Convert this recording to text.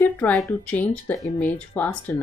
If you try to change the image fast enough,